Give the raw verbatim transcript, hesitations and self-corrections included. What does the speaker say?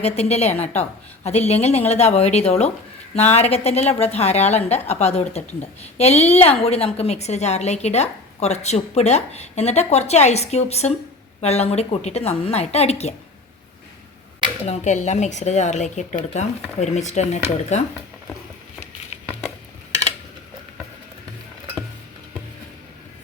നാരകത്തിന്റെ ഇലയാണ് കേട്ടോ. അതില്ലെങ്കിൽ നിങ്ങളിത് അവോയ്ഡ് ചെയ്തോളൂ. നാരകത്തിന്റെ ഇല ഇവിടെ ധാരാളം ഉണ്ട്, അപ്പോൾ അത് കൊടുത്തിട്ടുണ്ട്. എല്ലാം കൂടി നമുക്ക് മിക്സിയുടെ ജാറിലേക്ക് ഇടുക, കുറച്ച് ഉപ്പിടുക, എന്നിട്ട് കുറച്ച് ഐസ് ക്യൂബ്സും വെള്ളം കൂടി കൂട്ടിയിട്ട് നന്നായിട്ട് അടിക്കുക. അപ്പോൾ നമുക്കെല്ലാം മിക്സിയുടെ ജാറിലേക്ക് ഇട്ട് കൊടുക്കാം. ഒരുമിച്ചിട്ട് തന്നെ ഇട്ട് കൊടുക്കാം.